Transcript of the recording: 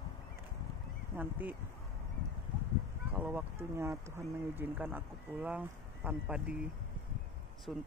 Nanti kalau waktunya Tuhan mengizinkan aku pulang tanpa disuntik.